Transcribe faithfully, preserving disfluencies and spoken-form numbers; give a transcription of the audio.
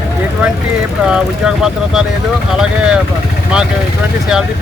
ఎటువంటి ఆ, ఉద్యోగ భద్రత లేదు. అలాగే మాకు ఎటువంటి శాలరీ.